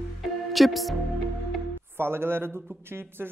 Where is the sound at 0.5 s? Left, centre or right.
Centre.